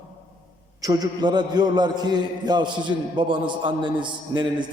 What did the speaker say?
çocuklara diyorlar ki ya sizin babanız, anneniz, neneniz,